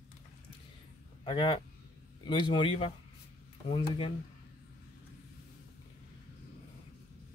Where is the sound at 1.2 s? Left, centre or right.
Left.